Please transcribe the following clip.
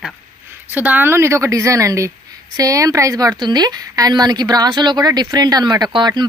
So దానిలో ఇది ఒక డిజైన్ అండి, సేమ్ ప్రైస్ పడుతుంది. అండ్ మనకి బ్రాసోలో కూడా డిఫరెంట్ అనమాట, కాటన్.